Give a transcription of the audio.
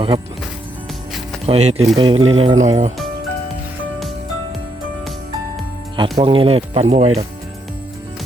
ครับ คอยเฮ็ดเล่นไปเล็กๆน้อยๆเอา ขาดป้องงี้เลยปั่นบ่ไหวดอก